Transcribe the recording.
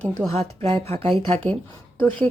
কিন্তু হাত প্রায় ফাঁকাই থাকে। তো সে।